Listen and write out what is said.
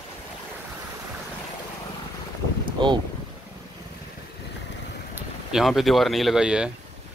ओ यहाँ पे दीवार नहीं लगाई है।